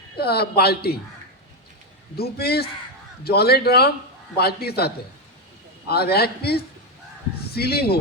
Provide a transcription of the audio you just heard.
বালতি, 2 পিস জলের ড্রাম বালতির সাথে, আর 1 পিস সিলিং।